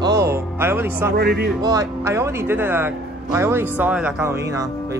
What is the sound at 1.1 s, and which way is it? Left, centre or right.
Music, right.